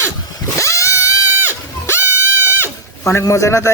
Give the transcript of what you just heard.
অনেক মজা না তাই?